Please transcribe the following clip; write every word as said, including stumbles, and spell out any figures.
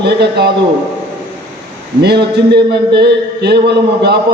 లేక కాదు. నేను వచ్చింది ఏంటంటే కేవలం వ్యాపార.